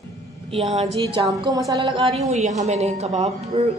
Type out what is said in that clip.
यहाँ जी चाप को मसाला लगा रही हूँ। यहाँ मैंने कबाब।